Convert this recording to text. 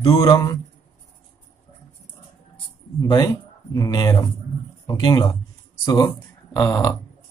தூரம் பை நேரம். ஓகேங்களா? ஸோ